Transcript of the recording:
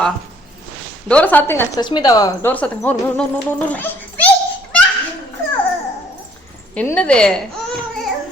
டோரை சாத்துங்க சஷ்மிதா, டோர் சாத்துங்க. நூறு நூறு நூறு நூறு நூறு. என்னது?